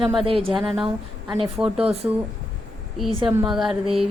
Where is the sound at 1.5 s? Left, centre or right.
Centre.